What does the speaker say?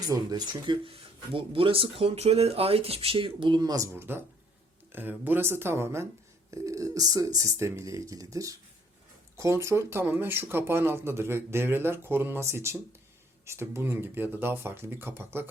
Zorundayız. Çünkü burası kontrole ait hiçbir şey bulunmaz burada. Burası tamamen ısı sistemiyle ilgilidir. Kontrol tamamen şu kapağın altındadır ve devreler korunması için işte bunun gibi ya da daha farklı bir kapakla.